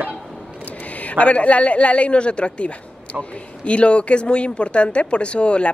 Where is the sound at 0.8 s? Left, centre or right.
Left.